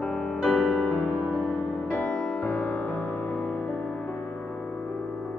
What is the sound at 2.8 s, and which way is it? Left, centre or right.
Music, centre.